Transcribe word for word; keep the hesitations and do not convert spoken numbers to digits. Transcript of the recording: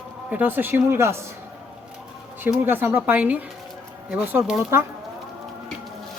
এটা হচ্ছে শিমুল গাছ। শিমুল গাছ আমরা পাইনি এবছর, বড়তা।